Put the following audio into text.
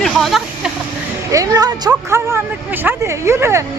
Emirhan, Emirhan çok karanlıkmış. Hadi yürü.